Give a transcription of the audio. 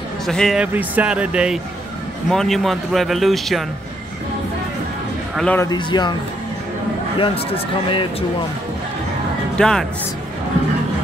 So here every Saturday, Monument Revolution. A lot of these youngsters come here to dance.